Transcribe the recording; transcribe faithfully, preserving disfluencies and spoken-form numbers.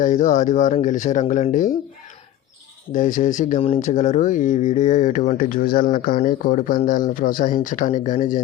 ఐదు ఆదివారం గెలిచే రంగులండి. దయచేసి గమనించగలరు. ఈ వీడియో ఎటువంటి జూజాలను కానీ కోడి పందాలను ప్రోత్సహించడానికి కానీ.